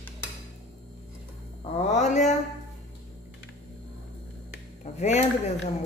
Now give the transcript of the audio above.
Olha, tá vendo, meus amores?